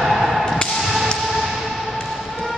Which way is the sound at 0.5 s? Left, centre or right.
Centre.